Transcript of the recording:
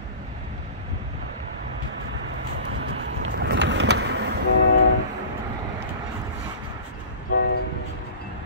(no speech)